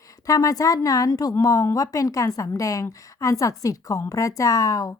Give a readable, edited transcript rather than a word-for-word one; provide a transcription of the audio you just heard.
ธรรมชาตินั้นถูกมองว่าเป็นการสำแดงอันศักดิ์สิทธิ์ของพระเจ้า